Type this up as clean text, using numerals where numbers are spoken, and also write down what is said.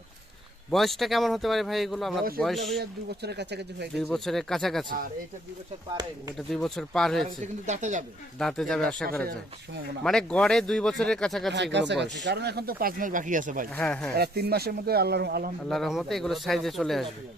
বয়সটা কেমন হতে পারে ভাই এগুলো? আমরা বয়স ভাইয়া 2 বছরের কাছাকাছি হয়ে 2 বছরের কাছাকাছি। আর এইটা 2 বছর পার হয়ে গেছে। এটা 2 বছর পার হয়েছে, কিন্তু দাঁতে যাবে। দাঁতে যাবে আশা করা যায়। সম্ভাবনা। মানে গড়ে 2 বছরের কাছাকাছি এগুলো বয়স। কাছাকাছি, কারণ এখন তো 5 মাস বাকি আছে ভাই। হ্যাঁ হ্যাঁ এরা 3 মাসের মধ্যে আল্লাহর রহমতে এগুলো সাইজে চলে আসবে।